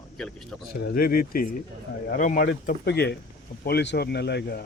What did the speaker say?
ಕೇಳಕ್ಕೆ ಇಷ್ಟಪಡ್ತೀನಿ. ಸರ್, ಅದೇ ರೀತಿ ಯಾರೋ ಮಾಡಿದ ತಪ್ಪಿಗೆ ಪೊಲೀಸವ್ರನ್ನೆಲ್ಲ ಈಗ.